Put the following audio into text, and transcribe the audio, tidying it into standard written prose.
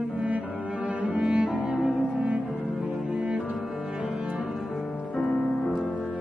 (no speech)